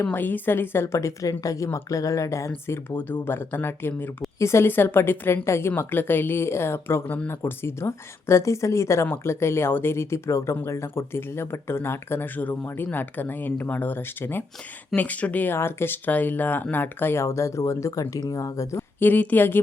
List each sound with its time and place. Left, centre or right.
0.0 s a woman's voice: left
0.9 s speech: left
2.6 s a woman's voice: left
4.4 s speech: left
4.7 s a woman's voice: left
12.4 s a woman's voice: left
14.9 s speech: left
15.5 s speech: left
16.0 s a woman's voice: left
18.9 s a woman's voice: left